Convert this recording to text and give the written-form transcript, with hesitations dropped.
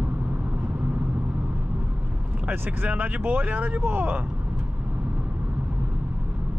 Aí se você quiser andar de boa, ele anda de boa.